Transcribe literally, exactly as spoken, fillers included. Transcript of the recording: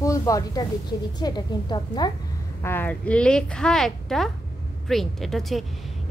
ফুল বডিটা দেখিয়ে দিচ্ছি। এটা কিন্তু আপনার আর লেখা একটা প্রিন্ট, এটা হচ্ছে।